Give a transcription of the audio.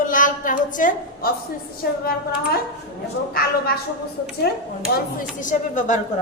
লালটা হচ্ছে off switch হিসেবে ব্যবহার করা হয় এবং কালো বা সবুজ হচ্ছে অন সুইচ হিসেবে ব্যবহার করা।